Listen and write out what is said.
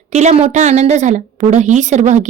तिला मोठा आनंद झाला. पुढं ही सर्व.